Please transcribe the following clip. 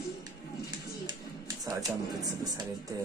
さあ、ジャンプ潰されて。